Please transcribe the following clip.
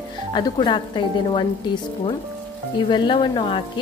ಅದು ಕೂಡ ಹಾಕ್ತಾ ಇದ್ದೇನೆ 1 ಟೀ ಸ್ಪೂನ್. ಇವೆಲ್ಲವನ್ನು ಹಾಕಿ.